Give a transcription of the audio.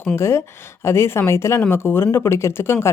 அதே சமயத்தில் நமக்கு உருண்டை பிடிக்கிறதுக்கும்.